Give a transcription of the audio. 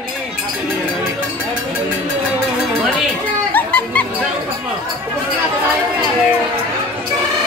Money!